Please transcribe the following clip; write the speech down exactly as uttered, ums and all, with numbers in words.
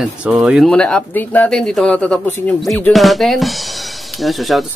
So yun muna update natin. Dito ko na tatapusin yung video natin. Yan, so shoutout.